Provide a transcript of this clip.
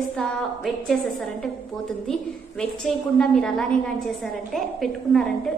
Wet చేసేసారంటే పోతుంది. Wet చేయకుండా మీరు అలానే కానీ చేశారంటే పెట్టుకున్నారంటే.